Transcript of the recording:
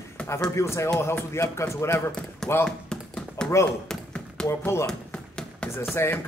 I've heard people say, oh, it helps with the uppercuts or whatever. Well, a row or a pull-up is the same.